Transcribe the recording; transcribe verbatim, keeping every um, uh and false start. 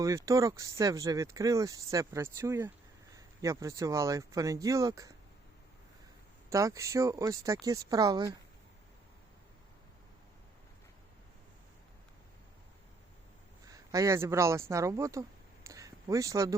У вівторок все вже відкрилось, все працює. Я працювала і в понеділок. Так що ось такі справи. А я зібралась на роботу, вийшла.